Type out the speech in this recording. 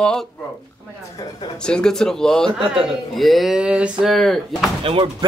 Oh my God. Sounds good to the vlog. Hi. Yes, sir. And we're back.